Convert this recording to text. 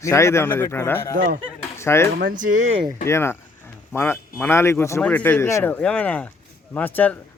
షాహిద్ ఏమన్నా చెప్పినాడా? షాహిద్ మంచి ఈయన మనాలికి వచ్చినప్పుడు ఎట్టే చేసాం. ఏమైనా మాస్టర్.